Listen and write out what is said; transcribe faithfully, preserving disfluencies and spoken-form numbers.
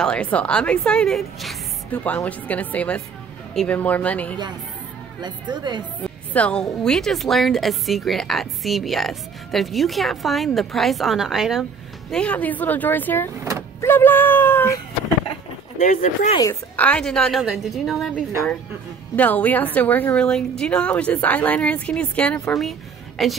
So I'm excited. Yes! Coupon, which is gonna save us even more money. Yes. Let's do this. So we just learned a secret at C V S that if you can't find the price on an item, they have these little drawers here. Blah, blah. There's the price. I did not know that. Did you know that before? No. Mm-mm. No, we asked a worker, we're like, do you know how much this eyeliner is? Can you scan it for me? And she